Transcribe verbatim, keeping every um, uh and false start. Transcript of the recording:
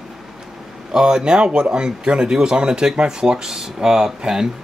Uh, now what I'm gonna do is I'm gonna take my flux uh, pen.